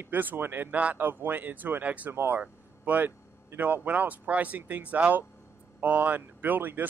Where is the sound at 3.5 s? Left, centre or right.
Right.